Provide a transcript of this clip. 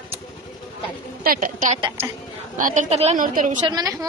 ಟಾಟಾ ಟಾಟಾ. ಮಾತಾಡ್ತಾರಲ್ಲ, ನೋಡ್ತಾರೆ. ಹುಷಾರ್ ಮನೆ.